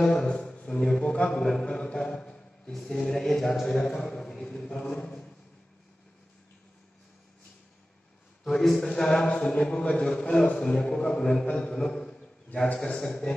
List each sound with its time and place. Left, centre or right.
0.0 s a man's voice: centre
8.5 s a man's voice: centre